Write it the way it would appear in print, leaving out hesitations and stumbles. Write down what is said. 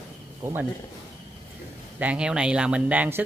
của mình. Đàn heo này là mình đang xuất.